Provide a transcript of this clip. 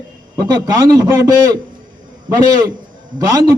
ఒక కాంగ్రెస్ పార్టీ మరి గాంధీ.